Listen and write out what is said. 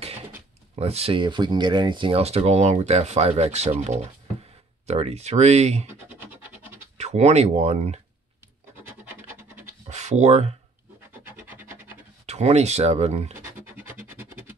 Let's see if we can get anything else to go along with that 5X symbol. 33, 21, 4, 27,